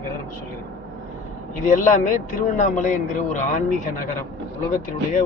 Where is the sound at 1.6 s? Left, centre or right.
Left.